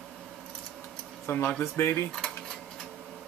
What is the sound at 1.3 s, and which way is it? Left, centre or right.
Speech, left.